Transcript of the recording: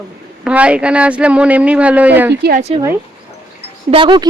ভাই, এখানে আসলে মন এমনি ভালো হয়ে যাবে। কি কি আছে ভাই? দেখো কি।